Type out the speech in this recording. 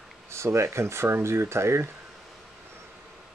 So that confirms you were tired?